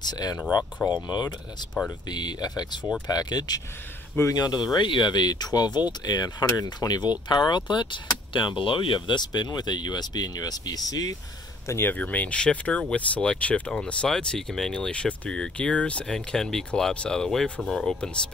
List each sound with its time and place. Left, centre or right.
0.0 s speech: left
11.6 s speech: left
11.9 s speech: centre